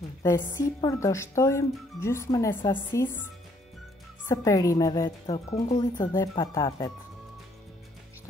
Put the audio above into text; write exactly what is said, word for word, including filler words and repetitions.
Dhe sipër do shtojmë gjysmën e sasisë së perimeve të kungullit dhe patatet.